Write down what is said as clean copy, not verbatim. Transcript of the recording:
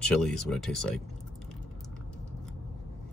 Chili is what it tastes like.